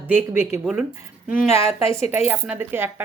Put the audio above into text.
দেখবে কে বলুন? তাই সেটাই আপনাদেরকে একটা।